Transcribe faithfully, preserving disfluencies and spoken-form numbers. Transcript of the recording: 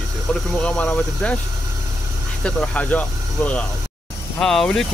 يقول لك المغامرة ما تبداش حتى تروح حاجة بالغلط. هاوليك.